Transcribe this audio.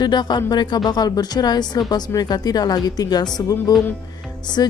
Mendedahkan mereka bakal bercerai selepas mereka tidak lagi tinggal sebumbung.